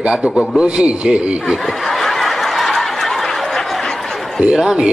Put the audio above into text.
આ તો કોઈક ડોશી છે. હેરાન.